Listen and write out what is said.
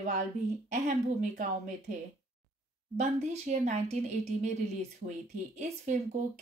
भी अहम भूमिकाओं में थे। बंदिश ये 1980 में रिलीज हुई थी। इस फिल्म को।